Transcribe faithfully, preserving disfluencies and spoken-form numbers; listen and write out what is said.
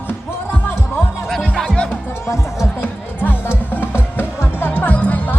โบราณจะโบราณเสียจนวันจากเส้นใช่ไหม ถึงวันนั้นไม่ใช่ไหม